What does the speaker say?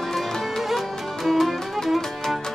(no speech)